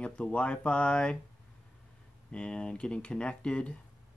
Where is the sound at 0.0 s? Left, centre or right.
Centre.